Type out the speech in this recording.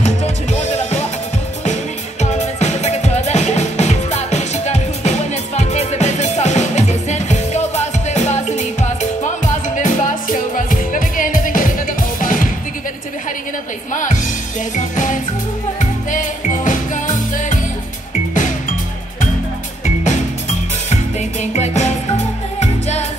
Don't you know that I thought I could put in it? Stop, finish, you done, who doing this fun is a business talk, who is this in? Go boss, spit boss, and e boss, mom boss, and bin boss, show boss. Never get, never get another old boss. Think you better to be hiding in a place, mom. There's no point to why they all come dirty. They think we're close, but they just.